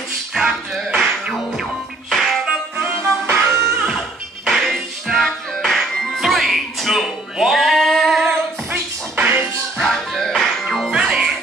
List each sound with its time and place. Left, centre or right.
0.3 s music: centre
2.8 s music: right
3.7 s music: centre
9.8 s music: centre
10.9 s music: centre